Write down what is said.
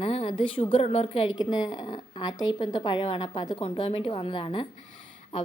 അത് ഷുഗർ ഉള്ളവർക്ക് കഴിക്കുന്ന ആ ടൈപ്പ് എന്തോ പഴമാണ്. അപ്പോൾ അത് കൊണ്ടുപോകാൻ വേണ്ടി വന്നതാണ്.